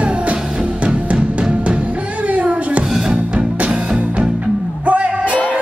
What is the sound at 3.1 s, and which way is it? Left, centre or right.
Music, right.